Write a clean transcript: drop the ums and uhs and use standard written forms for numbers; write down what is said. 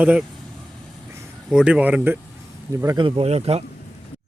അത് പൊടി പാറുണ്ട്. ഇവിടൊക്കെ ഒന്ന് പോയേക്കാം.